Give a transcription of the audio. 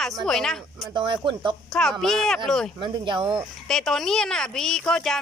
สวยนะ มันต้องให้คุณตก ข้าวเปียบเลย มันถึงจะเอา แต่ตอนนี้นะพี่ก็จะ